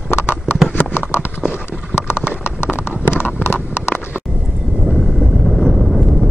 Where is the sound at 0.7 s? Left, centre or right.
Left.